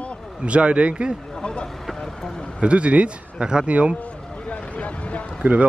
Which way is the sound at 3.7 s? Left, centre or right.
Right.